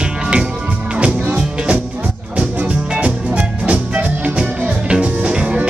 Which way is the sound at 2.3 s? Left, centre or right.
Right.